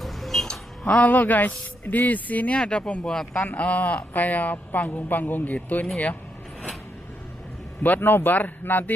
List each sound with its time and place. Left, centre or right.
0.0 s music: centre
0.5 s speech: left
2.6 s speech: left
7.8 s speech: left